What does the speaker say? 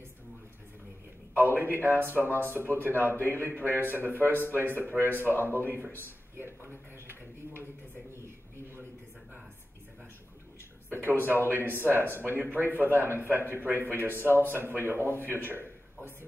Mjesto molitve za nevjernike. Our Lady asks from us to put in our daily prayers in the first place the prayers for unbelievers. Jer ona kaže, kad vi molite za njih, vi molite za vas i za vašu budućnost. Because Our Lady says, when you pray for them, in fact you pray for yourselves and for your own future. Osim